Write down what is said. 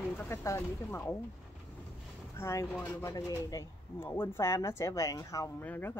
Nhưng có cái tên với cái mẫu hai one đây. Mẫu Wind Farm nó sẽ vàng hồng rất.